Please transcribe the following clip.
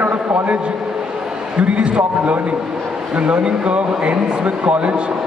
Out of college, you really stop learning. Your learning curve ends with college.